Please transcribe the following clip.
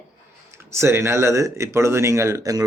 சரி, நல்லது. இப்பொழுது நீங்கள் எங்களுடைய